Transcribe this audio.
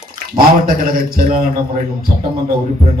மாவட்ட கழக செயலாளர் என்ற முறையிலும் சட்டமன்ற உறுப்பினர்.